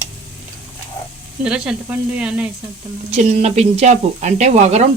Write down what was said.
ఇందులో చింతపండు ఏమన్నా వేసేస్తామా? చిన్న పించాపు అంటే వగరం.